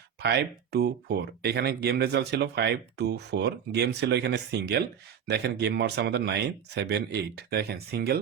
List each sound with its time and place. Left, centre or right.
0.2 s speech: right